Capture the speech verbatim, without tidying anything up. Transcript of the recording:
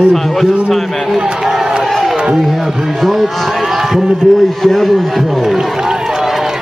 Ladies and gentlemen, we have results from the boys' javelin throw.